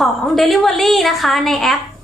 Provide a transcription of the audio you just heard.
ของ Delivery นะคะในแอป